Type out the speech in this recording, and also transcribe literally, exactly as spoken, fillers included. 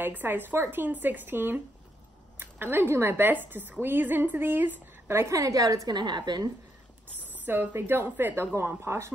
Size fourteen, sixteen. I'm gonna do my best to squeeze into these, but I kind of doubt it's gonna happen. So if they don't fit, they'll go on Poshmark.